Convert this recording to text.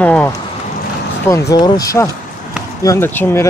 Sponzoruša i onda će mi